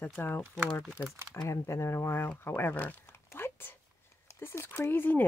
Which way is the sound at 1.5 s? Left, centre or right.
Left.